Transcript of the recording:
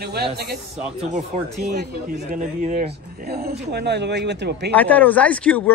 Yes, October 14th, he's gonna be there. Yeah, what's going on? It looked like you went through a paintball. I thought it was Ice Cube.